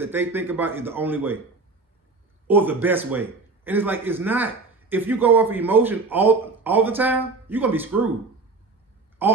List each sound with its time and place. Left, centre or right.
0.0 s speech: centre
2.4 s a man's voice: centre
9.2 s speech: centre